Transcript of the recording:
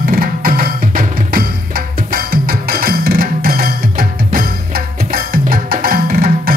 (no speech)